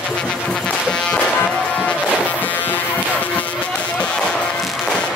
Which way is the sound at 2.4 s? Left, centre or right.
Left.